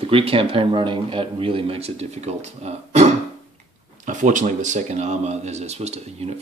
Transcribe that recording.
The Greek campaign running, it really makes it difficult. Unfortunately, with second armor, there's supposed to a unit.